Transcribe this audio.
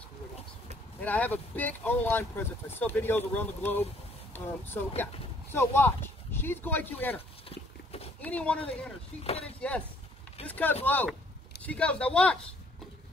And I have a big online presence. I sell videos around the globe. So yeah. So watch. She's going to enter. Any one of the enters. She finished, yes. This comes low. She goes. Now watch.